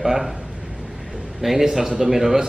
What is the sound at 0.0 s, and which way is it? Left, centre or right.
Speech, centre.